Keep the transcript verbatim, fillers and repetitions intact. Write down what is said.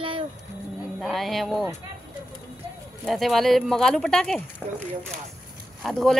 आए हैं वो वैसे वाले मगालू पटाखे हाथ गोले।